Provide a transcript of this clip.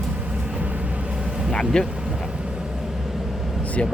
งานเยอะนะครับ เสียบ